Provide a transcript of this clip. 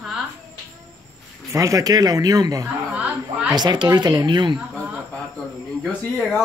Falta que la unión, va. Ajá, pasar todita la unión. Falta pasar toda la unión. Yo sí he llegado.